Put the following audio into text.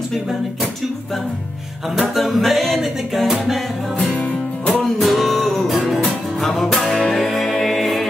Me round and get too fine. I'm not the man they think I am at home. Oh no, I'm a rocket man.